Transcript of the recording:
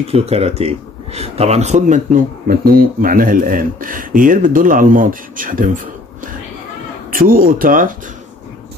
Le karaté. طبعا خد maintenant، maintenant معناها الآن. Hier بتدل على الماضي، مش هتنفع. Tôt ou tard.